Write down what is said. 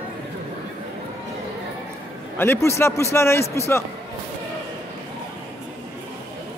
Allez, pousse-la, pousse-la, Anaïs, pousse-la.